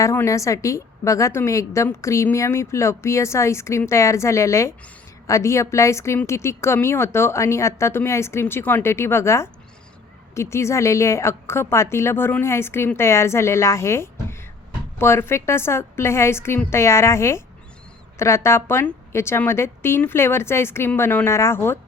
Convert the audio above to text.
होण्यासाठी. बघा तुम्ही, एकदम क्रीमी आणि फ्लफी असं आईस्क्रीम तयार झालेलं आहे. आधी आपलं आईस्क्रीम किती कमी होतं आणि आत्ता तुम्ही आईस्क्रीमची क्वांटिटी बघा किती झालेली आहे. अख्खं पातेलं भरून हे आईस्क्रीम तयार झालेलं आहे. परफेक्ट असं आपलं हे आईस्क्रीम तयार आहे. तर आता आपण याच्यामध्ये 3 फ्लेवरचं आईस्क्रीम बनवणार आहोत.